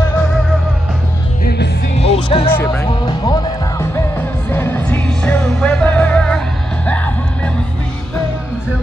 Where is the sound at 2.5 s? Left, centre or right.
Centre.